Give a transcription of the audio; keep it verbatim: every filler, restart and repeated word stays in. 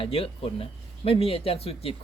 เยอะคนนะ ไม่มีอาจารย์สุจิต